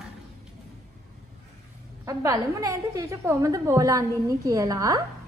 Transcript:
අපි බලමු නේද ටීචර් කොහොමද බෝල අඳින්නේ කියලා.